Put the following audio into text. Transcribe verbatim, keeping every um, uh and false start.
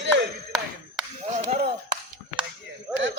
ধরো।